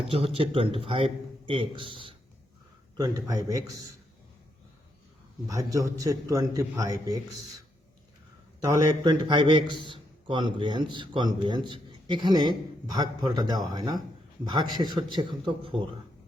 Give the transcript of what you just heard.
ভাজ্য হচ্ছে 25 x, 25 x, ভাজ্য হচ্ছে 25 x. তাহলে 25 x congruence, এখানে ভাগফলটা দেওয়া হয় না, ভাগশেষ হচ্ছে এখন তো 4।